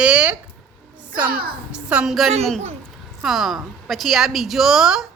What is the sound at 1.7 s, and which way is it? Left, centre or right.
Speech, centre.